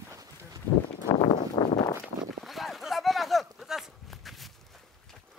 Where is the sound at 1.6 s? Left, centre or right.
Left.